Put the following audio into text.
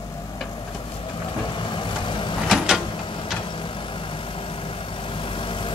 (no speech)